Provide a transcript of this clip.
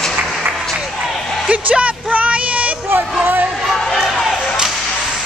Good job, Brian! Good boy, Brian!